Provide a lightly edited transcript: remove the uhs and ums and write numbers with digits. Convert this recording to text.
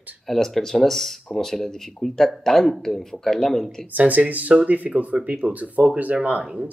A las personas, como se les dificulta tanto enfocar la mente, Since it is so difficult for people to focus their minds,